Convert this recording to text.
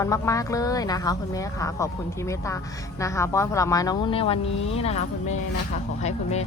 มากๆเลยนะคะ คุณแม่ค่ะขอบคุณที่เมตตานะคะป้อนผลไม้น้องนุ่นในวันนี้นะคะ คุณแม่นะคะ ขอให้คุณแม่